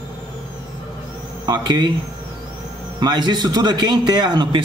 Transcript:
Ok? Mas isso tudo aqui é interno.